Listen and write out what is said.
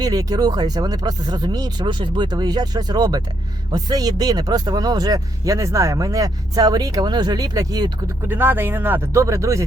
Які рухаються, вони просто зрозуміють, що ви щось будете виїжджати, щось робите. Оце єдине, просто воно вже, я не знаю, мене ця аварійка, вони вже ліплять її куди треба і не треба. Добре, друзі.